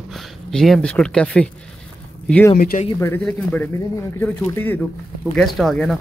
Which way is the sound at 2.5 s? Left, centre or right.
Left.